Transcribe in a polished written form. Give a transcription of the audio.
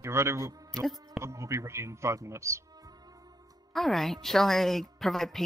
Your order will be ready in 5 minutes. All right. Shall I provide payment?